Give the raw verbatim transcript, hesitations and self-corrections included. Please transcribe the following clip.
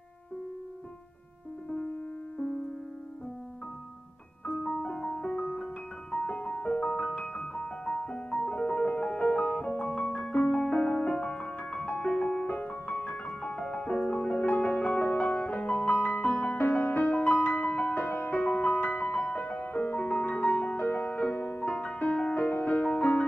(no speech)